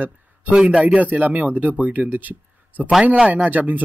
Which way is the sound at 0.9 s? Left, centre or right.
Right.